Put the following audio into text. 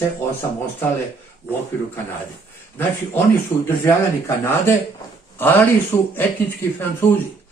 Osam ostale u okviru Kanade. Znači, oni su državljani Kanade, ali su etnički Francuzi.